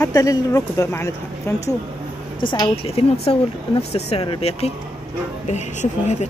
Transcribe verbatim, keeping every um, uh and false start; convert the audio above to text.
حتى للركبه معناتها، فهمتوا؟ تسعة وثلاثين، نتصور نفس السعر الباقي. شوفوا هذه.